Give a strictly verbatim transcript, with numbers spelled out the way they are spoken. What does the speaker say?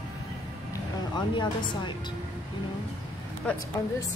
uh, on the other side, you know. But on this